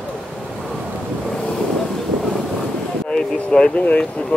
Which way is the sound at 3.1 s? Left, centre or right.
Left.